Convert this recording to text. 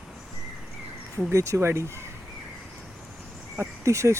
फुगेची वाडी अतिशय.